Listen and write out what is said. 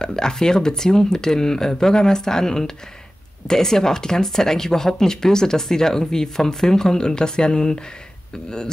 Affäre, Beziehung mit dem Bürgermeister an und der ist ja aber auch die ganze Zeit eigentlich überhaupt nicht böse, dass sie da irgendwie vom Film kommt und das ja nun